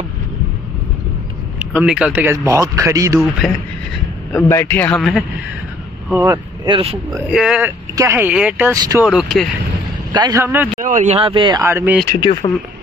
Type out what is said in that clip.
हम निकलते गए, बहुत खरी धूप है, बैठे हम हैं। और ये क्या है, Airtel store. Okay guys हमने और यहाँ पे आर्मी इंस्टीट्यूट।